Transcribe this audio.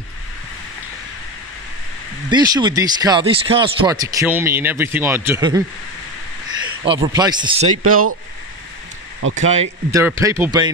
The issue with this car, this car's tried to kill me in everything I do. I've replaced the seatbelt. Okay, there are people being